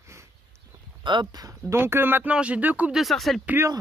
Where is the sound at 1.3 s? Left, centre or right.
Right.